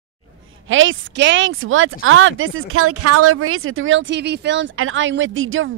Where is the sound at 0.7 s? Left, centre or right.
Right.